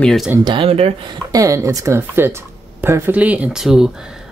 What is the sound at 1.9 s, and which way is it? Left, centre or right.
Speech, right.